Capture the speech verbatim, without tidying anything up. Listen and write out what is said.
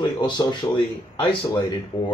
Or socially isolated or